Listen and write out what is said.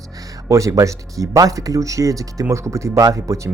Ось, як бачите, такий Баффі ключ є, за який ти можеш купити Баффі, потім.